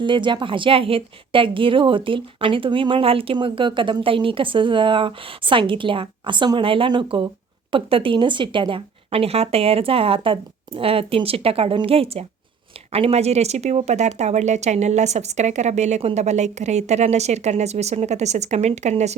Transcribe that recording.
ज्या भाज्या आहेत त्या गिर होतील. आणि तुम्ही म्हणाल की मग कदमताईंनी कसं सांगितल्या, असं म्हणायला नको. फक्त 3च शिट्ट्या द्या आणि हा तयार झाला. आता 3 शिट्ट्या काढून घ्यायच्या. आणि माझी रेसिपी व पदार्थ आवडल्या चॅनलला सबस्क्राईब करा, बेल आयकॉन दाबा, लाईक करा, इतरांना शेअर करण्यास विसरू नका, तसेच कमेंट करण्यास.